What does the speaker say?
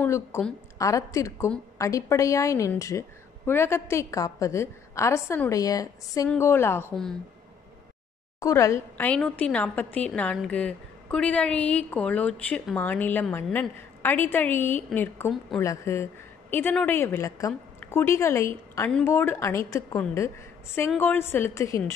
நூலுக்கும் அறத்திற்கும் அடிப்படையாய் நின்று உலகத்தைக் காப்பது அரசனுடைய செங்கோலாகும். குறள் 544. குடிதழீஇ கோலோச்சு மாநில மன்னன் அடிதழீஇ நிற்கும் உலகு. இதனுடைய விளக்கம், குடிகளை அன்போடு அணைத்து கொண்டு செங்கோல் செலுத்துகின்ற.